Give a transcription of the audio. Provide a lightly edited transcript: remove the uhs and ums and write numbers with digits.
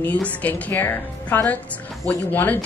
New skincare products, what you want to